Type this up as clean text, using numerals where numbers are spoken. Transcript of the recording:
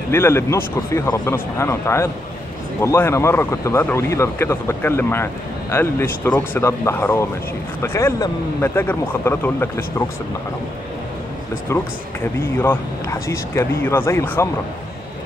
الليلة اللي بنشكر فيها ربنا سبحانه وتعالى. والله أنا مرة كنت بدعو dealer كده فبتكلم معاه، قال لي اشتروكس ده ابن حرام يا شيخ. تخيل لما تاجر مخدرات يقول لك الاشتروكس ابن حرام. الاستروكس كبيرة، الحشيش كبيرة زي الخمرة.